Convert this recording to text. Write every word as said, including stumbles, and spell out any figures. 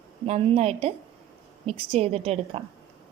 നന്നായിട്ട് മിക്സ് ചെയ്തിട്ടെടുക്കാം.